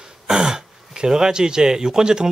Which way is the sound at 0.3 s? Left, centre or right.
Right.